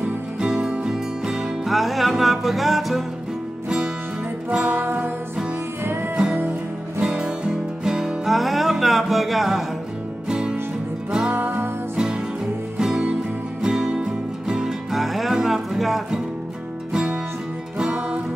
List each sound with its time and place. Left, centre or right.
0.4 s music: centre
3.6 s music: centre
4.7 s music: right
6.1 s music: centre
10.2 s music: centre
11.2 s music: right
12.7 s music: centre